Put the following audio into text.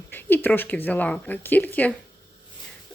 І трошки взяла кільки.